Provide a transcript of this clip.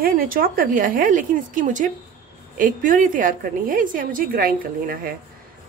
इन्हें चॉप कर लिया है, लेकिन इसकी मुझे एक प्योरी तैयार करनी है, इसे मुझे ग्राइंड कर लेना है।